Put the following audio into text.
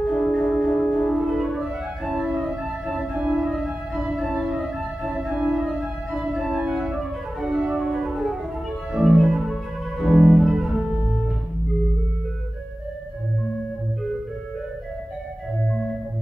(no speech)